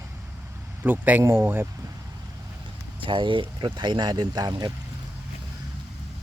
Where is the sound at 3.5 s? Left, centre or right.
Right.